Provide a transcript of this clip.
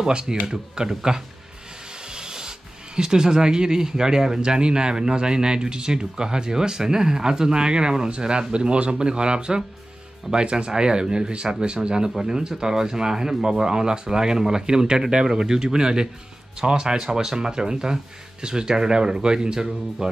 बस्ने हो ढुक्क ढुक्क। यस्तो छ जागिरी, गाडी आयो भने जाने, नआयो भने नजाने, नाइट ड्युटी चाहिँ ढुक्क जे होस् होइन। आज त नआएकै राम्रो हुन्छ, रातभरि मौसम पनि खराब छ, बाइचान्स आइहाल्यो भने फेरि 7 बजीसम्म जानुपर्ने हुन्छ। तर अहिलेसम्म आएन, अब आउला जस्तो लागेन मलाई, किनभने ट्र्याक्टर ड्राइभरहरूको ड्युटी पनि अहिले 6 6:30 बजीसम्म मात्रै हो नि त। त्यसपछि ट्र्याक्टर ड्राइभरहरू गइदिन्छ घर।